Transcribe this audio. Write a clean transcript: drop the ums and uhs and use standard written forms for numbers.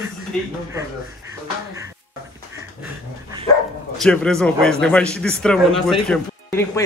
Ce vreți, mă, băieți, ne mai și distrăm în bootcamp.